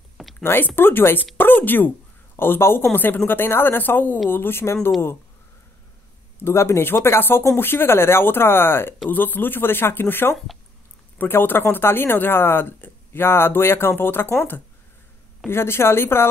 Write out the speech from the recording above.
Não é explodiu, é explodiu. Ó, os baús, como sempre, nunca tem nada, né? Só o loot mesmo do gabinete. Vou pegar só o combustível, galera. Os outros loot eu vou deixar aqui no chão, porque a outra conta tá ali, né? Eu já doei a cama pra outra conta. E já deixei ali pra ela.